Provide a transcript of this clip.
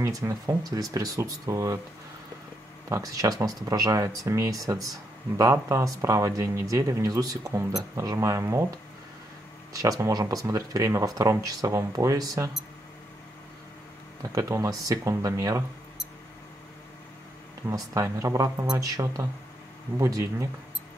Дополнительных функций здесь присутствует. Так, сейчас у нас отображается месяц, дата, справа день недели, внизу секунды. Нажимаем Mode. Сейчас мы можем посмотреть время во втором часовом поясе. Так, это у нас секундомер. Это у нас таймер обратного отсчета. Будильник.